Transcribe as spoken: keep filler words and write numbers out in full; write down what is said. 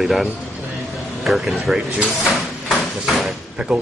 Done. Gherkins grape juice. This is my pickles.